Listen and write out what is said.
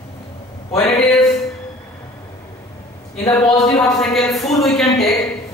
When it is in the positive half cycle, full we can take.